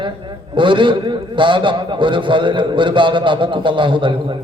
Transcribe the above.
ഒരു ഭാഗം, ഒരു ഭാഗം നമുക്കും അള്ളാഹു നൽകും.